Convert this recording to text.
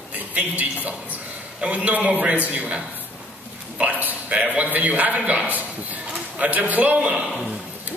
They think deep thoughts, and with no more brains than you have. But they have one thing you haven't got: a diploma.